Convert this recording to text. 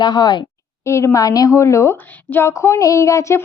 হয়। এর মানে হলো, যখন এই গাছে।